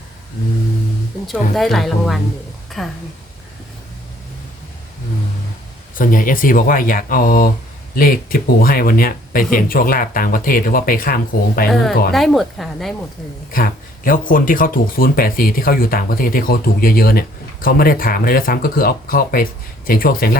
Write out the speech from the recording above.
อืม คุณโชคได้หลายรางวัลอยู่ ค่ะ อืมส่วนใหญ่ FC บอกว่าอยากเอาเลขที่ปู่ให้วันเนี้ยไปเสี่ยงโชคลาภต่างประเทศหรือว่าไปข้ามโขงไปนู่นก่อน ได้หมดค่ะได้หมดเลย ครับ แล้วคนที่เขาถูก 084 ที่เขาอยู่ต่างประเทศที่เขาถูกเยอะๆเนี่ยเขาไม่ได้ถามอะไรด้วยซ้ำก็คือเอาเข้าไปเสี่ยงโชคเสี่ยงลาภ